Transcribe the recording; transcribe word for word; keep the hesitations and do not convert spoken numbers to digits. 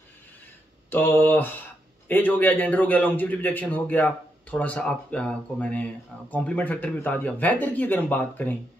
तो एज हो गया, जेंडर हो गया, लॉन्जिविटी प्रोजेक्शन हो गया, थोड़ा सा आपको मैंने कॉम्प्लीमेंट फैक्टर भी बता दिया। वेदर की अगर हम बात करें।